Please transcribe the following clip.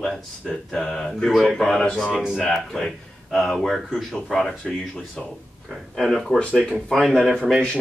Outlets that Crucial Newegg, products, Amazon. Exactly, where Crucial products are usually sold. Okay. And of course, they can find that information.